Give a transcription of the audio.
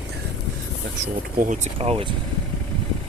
Так що от кого цікавить,